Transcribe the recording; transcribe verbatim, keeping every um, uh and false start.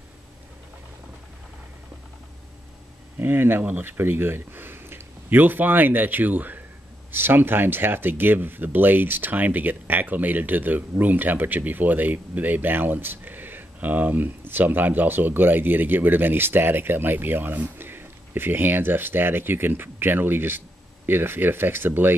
And that one looks pretty good. You'll find that you sometimes have to give the blades time to get acclimated to the room temperature before they, they balance. Um, sometimes also a good idea to get rid of any static that might be on them. If your hands have static, you can generally just, it, it affects the blade.